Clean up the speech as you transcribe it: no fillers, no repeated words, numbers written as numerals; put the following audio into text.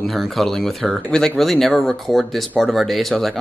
Her and cuddling with her. We like really never record this part of our day, so I was like,